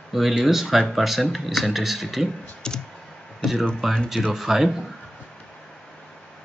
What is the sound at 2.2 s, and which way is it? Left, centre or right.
Speech, centre.